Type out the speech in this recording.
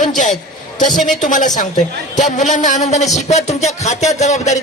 जे आहेत तसे मी तुम्हाला सांगतोय, त्या मुलांना आनंदाने शिकवा. तुमच्या खात्यात जबाबदारी.